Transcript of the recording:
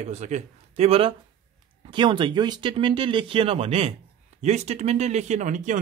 छ के। त्यही भएर के हुन्छ, यो स्टेटमेन्टै लेखिएन भने के?